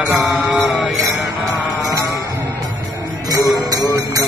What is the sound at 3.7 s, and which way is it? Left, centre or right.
Music, right.